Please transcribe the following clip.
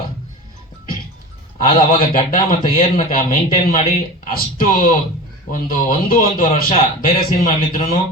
ಅದು ಅವಾಗ ಗಡ್ಡ ಮತ್ತೆ ಹೇರ್ನ ಮೇಂಟೈನ್ ಮಾಡಿ ಅಷ್ಟು 1-1.5 ವರ್ಷ ಬೇರೆ ಸಿನಿಮಾಗಳಿದ್ರು.